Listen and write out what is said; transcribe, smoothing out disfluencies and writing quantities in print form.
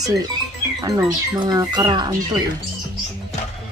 Kasi, ano, mga karaan to eh.